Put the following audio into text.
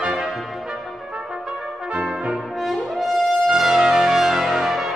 (no speech)